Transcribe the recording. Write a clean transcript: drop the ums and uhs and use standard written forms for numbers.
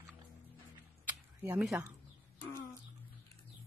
Yummy siya.